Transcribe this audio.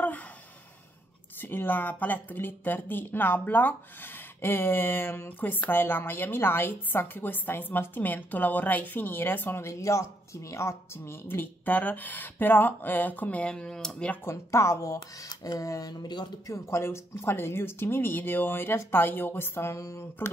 La palette glitter di Nabla, questa è la Miami Lights, anche questa è in smaltimento, la vorrei finire, sono degli ottimi ottimi glitter, però come vi raccontavo, non mi ricordo più in quale degli ultimi video, in realtà io questo è un prodotto.